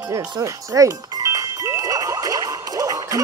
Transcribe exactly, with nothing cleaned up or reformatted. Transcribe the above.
They're so insane. Come